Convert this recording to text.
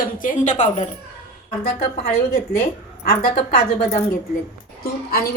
चमचे सुंठ पावडर, अर्धा कप हळीव घेतले, अर्धा कप काजू बदाम घेतले, तूप आणि.